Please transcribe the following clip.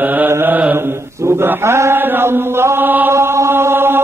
سبحان الله.